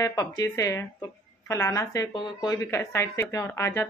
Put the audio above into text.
PUBG से, तो फलाना से, कोई भी साइट से और आ जाते।